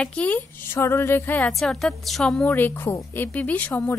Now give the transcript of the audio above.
একই সরল রেখায় আছে, অর্থাৎ সমরেখ, এপিবি সমরেখ।